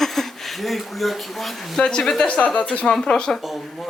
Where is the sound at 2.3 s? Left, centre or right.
Left.